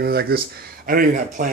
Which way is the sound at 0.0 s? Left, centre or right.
Right.